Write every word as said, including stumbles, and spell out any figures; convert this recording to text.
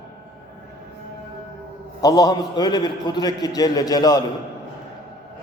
Allah'ımız öyle bir kudret ki Celle Celaluhu.